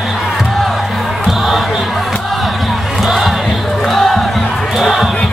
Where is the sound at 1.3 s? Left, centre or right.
Centre.